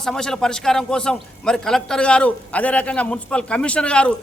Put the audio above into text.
సమస్యల పరిష్కారం కోసం మరి కలెక్టర్ గారు, అదే రకంగా మున్సిపల్ కమిషనర్ గారు.